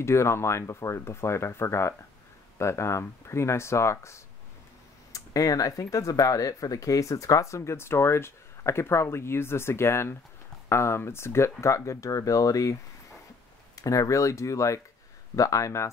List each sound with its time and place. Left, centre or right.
0.0 s speech: left
5.1 s speech: left
13.7 s speech: left